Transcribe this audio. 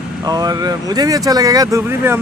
और मुझे भी अच्छा लगेगा। धुबरी में हम।